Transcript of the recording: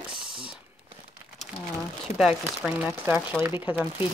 Two bags of spring mix actually, because I'm feeding.